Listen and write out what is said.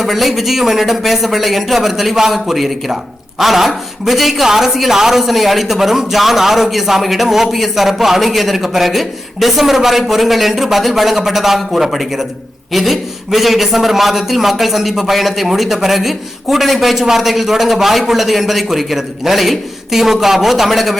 பேசவில்லை, விஜயும் என்னிடம் பேசவில்லை என்று அவர் தெளிவாக கூறியிருக்கிறார். ஆனால் விஜய்க்கு அரசியல் ஆலோசனை அளித்து வரும் ஜான் ஆரோக்கியசாமியிடம் OPS தரப்பு அணுகியதற்கு பிறகு டிசம்பர் வரை பொறுங்கள் என்று பதில் வழங்கப்பட்டதாக கூறப்படுகிறது. இது விஜய் டிசம்பர் மாதத்தில் மக்கள் சந்திப்பு பயணத்தை முடித்த பிறகு கூட்டணி பேச்சுவார்த்தைகள் தொடங்க வாய்ப்புள்ளது என்பதை குறிக்கிறது. இந்நிலையில் திமுகவோ தமிழக